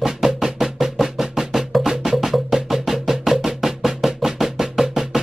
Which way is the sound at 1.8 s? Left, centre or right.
Centre.